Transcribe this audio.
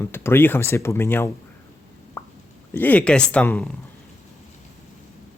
Проїхався і поміняв. Є якесь там.